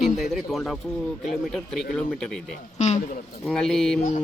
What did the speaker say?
ಇಂದ ಇದ್ರೆ 2.5 kilometre, 3 kilometre ಇದೆ. ಅಲ್ಲಿ.